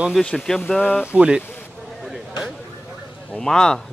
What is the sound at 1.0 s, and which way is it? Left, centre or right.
Speech, centre.